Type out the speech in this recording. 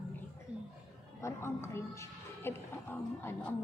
Parang ang cringe. Eh, parang ang, ano, ang